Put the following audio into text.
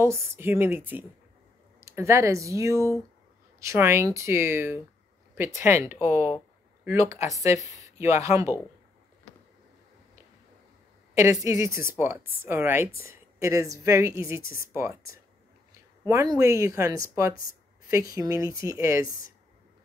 False humility. That is you trying to pretend or look as if you are humble. It is easy to spot, all right? It is very easy to spot. One way you can spot fake humility is